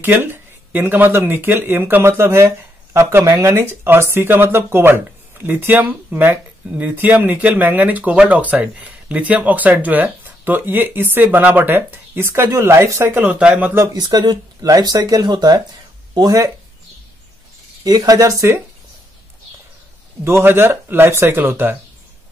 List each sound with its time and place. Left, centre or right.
0.0 s speech: right
12.4 s speech: right
14.0 s speech: right
16.2 s speech: right
17.8 s speech: right
20.2 s speech: right